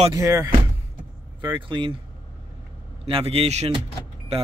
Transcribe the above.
Dog hair, very clean. Navigation,